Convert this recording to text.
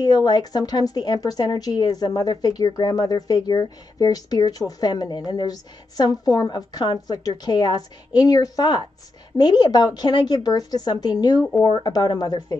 Like sometimes the Empress energy is a mother figure, grandmother figure, very spiritual feminine, and there's some form of conflict or chaos in your thoughts, maybe about can I give birth to something new or about a mother figure.